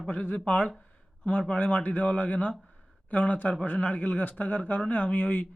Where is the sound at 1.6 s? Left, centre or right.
Left.